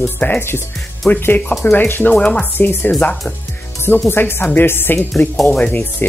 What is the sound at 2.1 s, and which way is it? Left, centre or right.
Speech, centre.